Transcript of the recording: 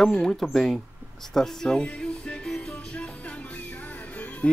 Muito bem, estação.